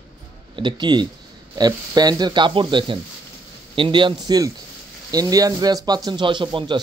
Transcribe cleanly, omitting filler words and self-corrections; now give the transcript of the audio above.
এটা কি প্যান্টের কাপড় দেখেন, Indian silk, Indian dress পাচ্ছেন 650।